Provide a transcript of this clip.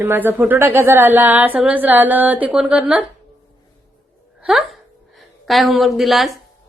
माझा फोटो टाकायचा राहिला, सगळंच राहिलं, ते कोण करणार? हा, काय होमवर्क दिला आज?